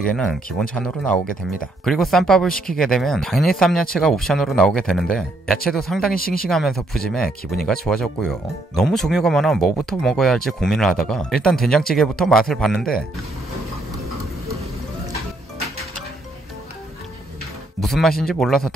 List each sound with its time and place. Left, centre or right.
0.1 s speech: centre
6.1 s speech: left
6.5 s speech: centre
17.7 s speech: centre